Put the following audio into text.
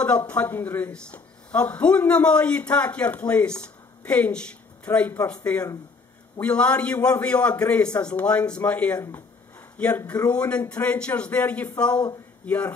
The puddin' race. Aboon them a' ye tak your place, painch, tripe or thairm. Weel are ye worthy o a grace as lang's my airm. Your groanin trenchers there ye fill, your